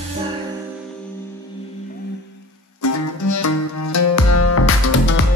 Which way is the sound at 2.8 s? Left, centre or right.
Left.